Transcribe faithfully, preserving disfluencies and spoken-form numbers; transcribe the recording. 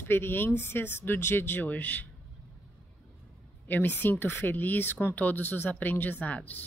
Experiências do dia de hoje. Eu me sinto feliz com todos os aprendizados.